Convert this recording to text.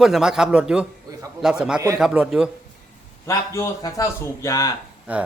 คนสมัครขับรถอยู่ รับสมัครคนขับรถอยู่ รับอยู่ขันเศร้าสูบยา เออ